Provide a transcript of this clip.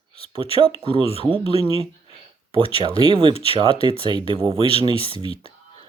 Спочатку розгублені, почали вивчати цей дивовижний світ.